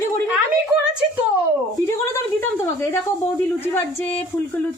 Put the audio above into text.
আমি করেছি তো। পিঠে করে তো আমি দিতাম তোমাকে। এই দেখো বৌদি লুচি ভাজছে, ফুলকো লুচি।